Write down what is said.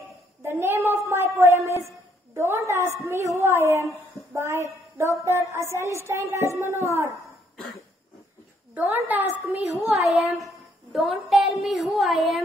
The name of my poem is Don't Ask Me Who I Am by Dr. Celestine Rajmanohar. Don't ask me who I am, don't tell me who I am.